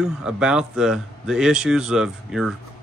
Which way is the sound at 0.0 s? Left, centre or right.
Centre.